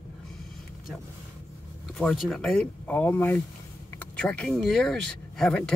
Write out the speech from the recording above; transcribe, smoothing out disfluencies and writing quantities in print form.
So, fortunately, all my trucking years haven't